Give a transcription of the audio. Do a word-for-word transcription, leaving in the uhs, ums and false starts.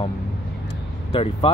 thirty-five.